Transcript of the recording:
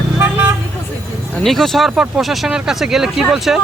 নিখোঁজ হয়েছে। নিখোঁজ হওয়ার পর প্রশাসনের কাছে গেলে কি বলছে?